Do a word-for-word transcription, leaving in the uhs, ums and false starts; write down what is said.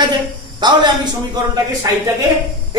আছে? তাহলে আমি সমীকরণটাকে সাইটাকে।